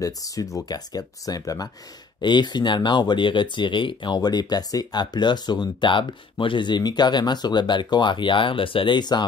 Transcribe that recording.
Le tissu de vos casquettes, tout simplement. Et finalement, on va les retirer et on va les placer à plat sur une table. Moi, je les ai mis carrément sur le balcon arrière. Le soleil s'en